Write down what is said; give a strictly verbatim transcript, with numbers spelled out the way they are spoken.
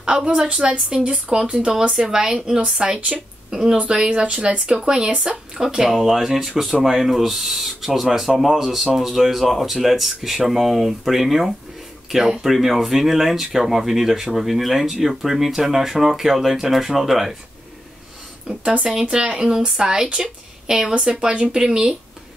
Alguns outlets têm desconto, então você vai no site, nos dois outlets que eu conheça. Qual que é? Então lá a gente costuma ir nos... São os mais famosos, são os dois outlets que chamam Premium, que é, é o Premium Vineland, que é uma avenida que chama Vineland, e o Premium International, que é o da International Drive. Então você entra num site e aí você pode imprimir.